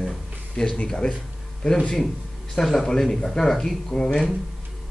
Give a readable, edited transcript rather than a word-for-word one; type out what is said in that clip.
pies ni cabeza. Pero en fin, esta es la polémica. Claro, aquí, como ven,